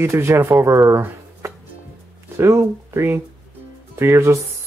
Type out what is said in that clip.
YouTube channel for over 2, 3 years or